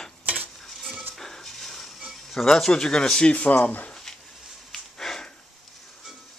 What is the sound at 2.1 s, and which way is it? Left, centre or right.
Speech, centre.